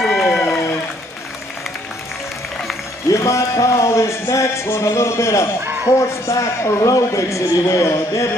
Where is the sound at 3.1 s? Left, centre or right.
Left.